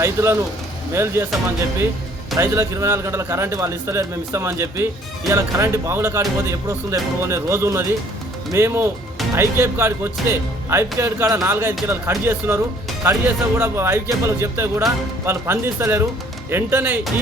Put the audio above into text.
రైతులను మేలు చేస్తామని చెప్పి రైతులకు 24 గంటల కరెంటు వాళ్ళు ఇస్తలేరు, మేము ఇస్తామని చెప్పి ఇలా కరెంటు బావుల కాడికి పోతే ఎప్పుడు వస్తుందో ఎప్పుడు అనే రోజు ఉన్నది. మేము ఐకేపీ కాడికి వస్తే ఐకేపీ కాడ 4-5 కిలోలు కట్ చేస్తున్నారు. కట్ చేస్తే కూడా ఐకేపీలకు చెప్తే కూడా వాళ్ళు స్పందిస్తలేరు. వెంటనే ఈ